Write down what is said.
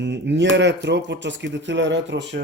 Nie retro, podczas kiedy tyle retro się